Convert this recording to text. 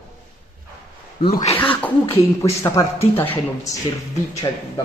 Lukaku che in questa partita, cioè, non servì, cioè,